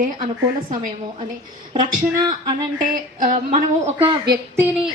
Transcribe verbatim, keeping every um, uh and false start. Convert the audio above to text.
అనుకూల సమయము అని. రక్షణ అనంటే ఆ, మనము ఒక వ్యక్తిని.